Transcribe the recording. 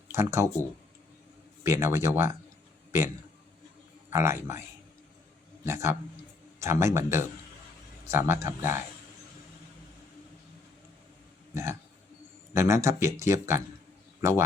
ท่านเข้าอู่ เปลี่ยนอวัยวะเปลี่ยน อะไหล่ใหม่ นะครับ ทำให้เหมือนเดิม สามารถทำได้ นะฮะ ดังนั้นถ้าเปรียบเทียบกัน ระหว่าง